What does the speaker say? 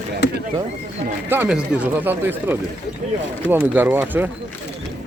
Tak? Tam jest dużo, na tamtej stronie. Tu mamy garłacze.